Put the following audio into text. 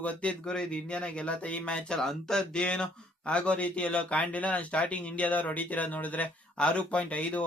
ಗೊತ್ತಿದ್ ಗುರು, ಇದು ಇಂಡಿಯಾನ ಗೆಲ್ಲತ್ತೆ ಈ ಮ್ಯಾಚ್ ಅಲ್ಲಿ. ಅಂತದ್ದೇನು ಆಗೋ ರೀತಿ ಎಲ್ಲೋ ಕಾಣಲಿಲ್ಲ. ನಾನು ಸ್ಟಾರ್ಟಿಂಗ್ ಇಂಡಿಯಾದವ್ರು ಹೊಡಿತಿರೋದು ನೋಡಿದ್ರೆ 6.5.